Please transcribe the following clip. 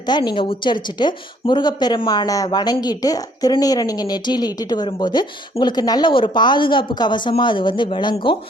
நீங்கள் உச்சரிச்சுட்டு முருகப்பெருமானை வணங்கிட்டு திருநீரை நீங்கள் நெற்றியில் இட்டுட்டு வரும்போது உங்களுக்கு நல்ல ஒரு பாதுகாப்பு கவசமாக அது வந்து விளங்கும்.